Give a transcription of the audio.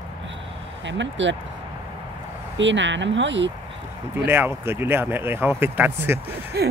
ให้มันเกิดปีหน้านำเฮาอีก อยู่แล้ว มันเกิดอยู่แล้วแม่เอ้ย เฮาไปตัดเสื้อ